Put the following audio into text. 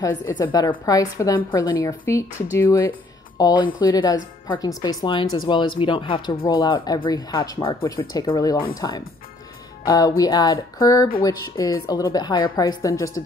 Because it's a better price for them per linear feet to do it all included as parking space lines, as well as we don't have to roll out every hatch mark, which would take a really long time. We add curb, which is a little bit higher price than just a